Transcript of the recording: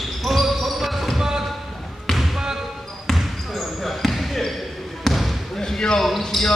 손만, 손만, 손만. 움직여, 움직여.